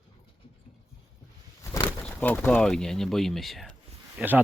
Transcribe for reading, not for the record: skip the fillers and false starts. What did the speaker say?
Spokojnie, nie boimy się.